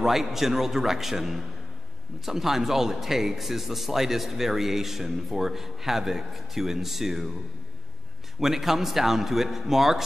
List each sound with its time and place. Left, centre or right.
0.0 s speech: centre
8.4 s speech: centre